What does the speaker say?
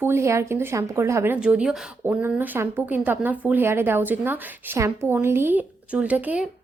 ফুল hair কিন্তু shampoo করলে হবে না। যদিও অন্যান্য শ্যাম্পু কিন্তু আপনার ফুল হেয়ারে দেওয়া উচিত না। শ্যাম্পু অনলি চুলটাকে